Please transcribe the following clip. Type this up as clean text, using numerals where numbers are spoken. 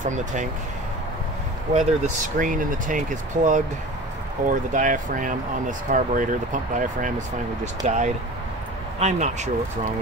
From the tank. Whether the screen in the tank is plugged or the diaphragm on this carburetor, the pump diaphragm has finally just died. I'm not sure what's wrong.